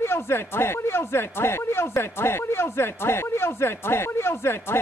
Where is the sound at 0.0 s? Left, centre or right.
Left.